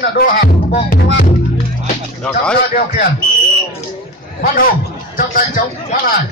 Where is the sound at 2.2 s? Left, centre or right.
Centre.